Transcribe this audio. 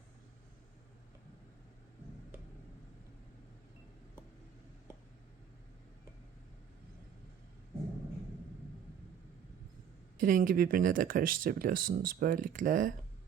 Rengi birbirine de karıştırabiliyorsunuz böylelikle.